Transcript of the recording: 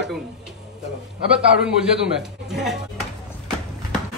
Cartoon. चलो। अबे cartoon बोल दिया तुम्हें।